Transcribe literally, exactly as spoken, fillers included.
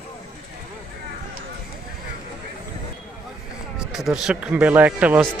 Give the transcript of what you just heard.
তো দর্শক, বেলা একটা বাজতে।